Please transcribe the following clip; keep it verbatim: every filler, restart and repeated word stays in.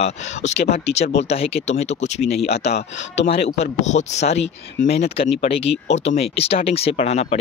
उसके बाद टीचर बोलता है कि तुम्हें तो कुछ भी नहीं आता, तुम्हारे ऊपर बहुत सारी मेहनत करनी पड़ेगी और तुम्हें स्टार्टिंग से पढ़ाना पड़ेगा।